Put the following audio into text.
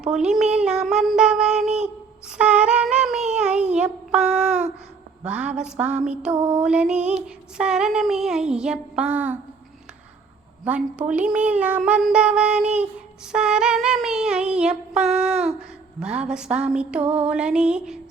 புலிமேல் அமர்ந்தவனே சரணமே ஐயப்பா. வாவ சுவாமி தோழனே சரணமே ஐயப்பா. வன்புலி மேல் அமர்ந்தவனே சரணமே ஐயப்பா. வாவ சுவாமி தோழனே.